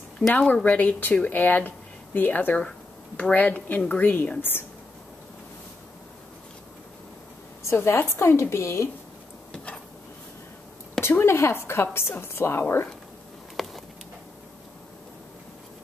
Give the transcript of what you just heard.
Now we're ready to add the other bread ingredients. So that's going to be 2.5 cups of flour.